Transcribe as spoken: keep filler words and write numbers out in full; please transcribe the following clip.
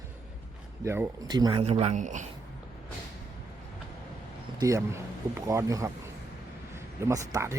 เดี๋ยวทีมงานกำลัง เตรียมอุปกรณ์อยู่ครับ เดี๋ยวมาสตาร์ทให้